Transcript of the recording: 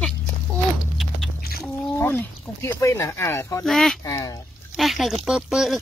អូអូនេះ កុំគៀកពេកណាអាថត ណែ អា នេះនៅកពើពើ។